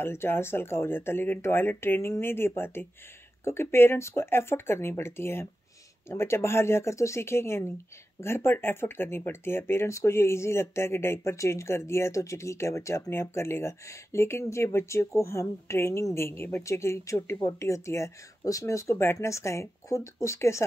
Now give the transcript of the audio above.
4 साल का हो जाता है, लेकिन टॉयलेट ट्रेनिंग नहीं दे पाते, क्योंकि पेरेंट्स को एफर्ट करनी पड़ती है। बच्चा बाहर जाकर तो सीखेंगे नहीं, घर पर एफर्ट करनी पड़ती है। पेरेंट्स को ये इजी लगता है कि डायपर चेंज कर दिया है तो ठीक है, बच्चा अपने आप कर लेगा। लेकिन ये बच्चे को हम ट्रेनिंग देंगे, बच्चे की छोटी पोटी होती है उसमें उसको बैठना सिखाएं, खुद उसके साथ।